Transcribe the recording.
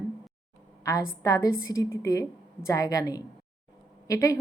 আজ তাদের স্মৃতিতে জায়গা নেই। এটাই।